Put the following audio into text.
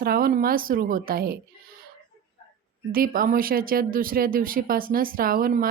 श्रावण मास सुरू होत आहे. दीप अमावस्याच्या दुसऱ्या दिवशीपासून श्रावण मास.